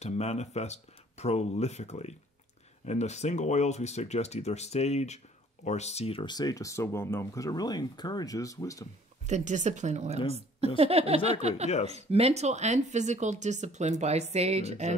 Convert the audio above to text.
To manifest prolifically. And the single oils, we suggest either sage or cedar. Sage is so well known because it really encourages wisdom. The discipline oils. Yeah, yes, exactly, yes. Mental and physical discipline by sage and